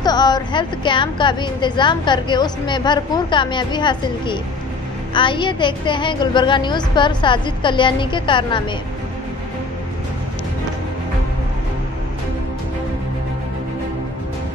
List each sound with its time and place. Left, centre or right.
0.0 s a woman's voice: centre